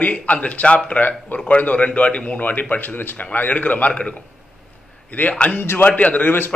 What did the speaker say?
அந்த சாப்டரை ஒரு குழந்தை ஒரு 2 வாட்டி 3 வாட்டி படிச்சதுன்னு வச்சுக்கோங்களேன், எடுக்கிற மார்க் எடுக்கும். இதே 5 வாட்டி அதை ரிவைஸ்.